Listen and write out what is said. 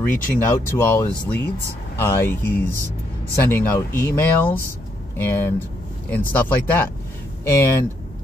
Reaching out to all his leads. He's sending out emails and stuff like that. And